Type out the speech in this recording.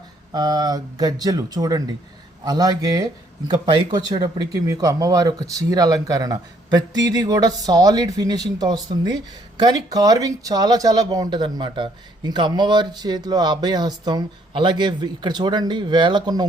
గజ్జెలు చూడండి. అలాగే ఇంకా పైకి వచ్చేటప్పటికి మీకు అమ్మవారి ఒక చీర అలంకరణ, ప్రతిదీ కూడా సాలిడ్ ఫినిషింగ్తో వస్తుంది. కానీ కార్వింగ్ చాలా చాలా బాగుంటుంది అనమాట. ఇంకా అమ్మవారి చేతిలో అభయహస్తం, అలాగే ఇక్కడ చూడండి వేళ్ళకున్న.